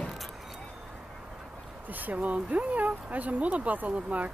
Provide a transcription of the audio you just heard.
Wat is hij allemaal aan het doen, joh? Hij is een modderbad aan het maken.